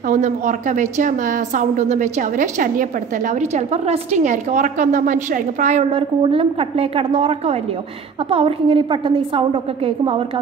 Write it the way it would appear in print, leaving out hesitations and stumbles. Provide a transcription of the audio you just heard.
ഒന്നും ഉറക്കം വെച്ച് സൗണ്ടൊന്നും വെച്ച് അവരെ ശല്യപ്പെടുത്തല്ല. അവർ ചിലപ്പോൾ റെസ്റ്റിംഗ് ആയിരിക്കും, ഉറക്കം മനുഷ്യരായിരിക്കും. പ്രായമുള്ളവർ കൂടുതലും കട്ടിലേക്ക് കിടന്ന് ഉറക്കമല്ലയോ. അപ്പോൾ അവർക്കിങ്ങനെ പെട്ടെന്ന് ഈ സൗണ്ടൊക്കെ കേൾക്കുമ്പോൾ അവർക്ക്.